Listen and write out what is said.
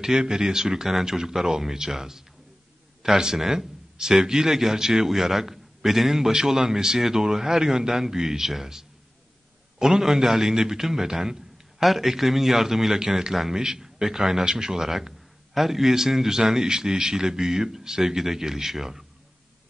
Öteye beriye sürüklenen çocuklar olmayacağız. Tersine, sevgiyle gerçeğe uyarak bedenin başı olan Mesih'e doğru her yönden büyüyeceğiz. Onun önderliğinde bütün beden, her eklemin yardımıyla kenetlenmiş ve kaynaşmış olarak her üyesinin düzenli işleyişiyle büyüyüp sevgide gelişiyor.